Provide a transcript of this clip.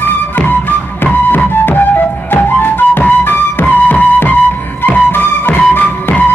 (no speech)